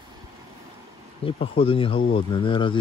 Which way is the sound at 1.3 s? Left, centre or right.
Centre.